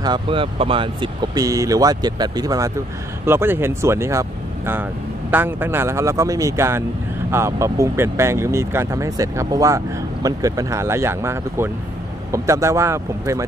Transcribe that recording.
ครับเมื่อประมาณ 10 กว่าปี หรือว่า 7-8 ปีที่ผ่านมาเราก็จะเห็นสวนนี้ครับ ตั้งนานแล้วครับแล้วก็ไม่มีการ ปรับปรุงเปลี่ยนแปลงหรือมีการทำให้เสร็จครับเพราะว่ามันเกิดปัญหาหลายอย่างมากครับทุกคน ผมจำได้ว่าผมเคยมา